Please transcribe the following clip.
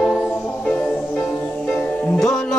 Ndolo.